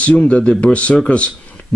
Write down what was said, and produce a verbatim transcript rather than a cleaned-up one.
Assume that the berserkers.